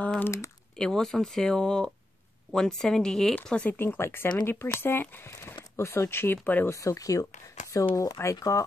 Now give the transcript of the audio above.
It was on sale 178 plus I think like 70%. It was so cheap, but it was so cute. So I got